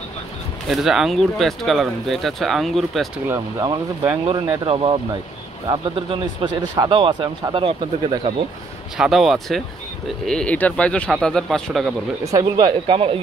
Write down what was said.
এটা হচ্ছে আঙ্গুর পেস্ট কালারের মধ্যে, এটা হচ্ছে আঙ্গুর পেস্ট কালারের মধ্যে। আমার কাছে ব্যাঙ্গালোরের নেটের অভাব নাই, আপনাদের জন্য স্পেশাল। এটা সাদাও আছে, আমি সাদারও আপনাদেরকে দেখাবো, সাদাও আছে। এটার প্রাইসও 7500 টাকা পড়বে। সাইবুল ভাই, কামাল।